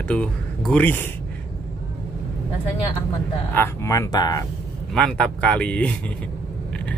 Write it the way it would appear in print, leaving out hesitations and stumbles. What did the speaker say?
Tuh gurih. Rasanya ah mantap. Ah mantap. Mantap kali.